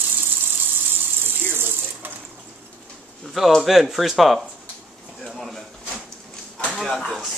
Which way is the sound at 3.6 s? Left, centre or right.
Centre.